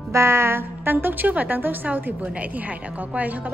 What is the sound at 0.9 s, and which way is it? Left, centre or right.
A woman's voice, right.